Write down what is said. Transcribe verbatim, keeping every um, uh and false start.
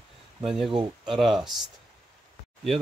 na njegov rast.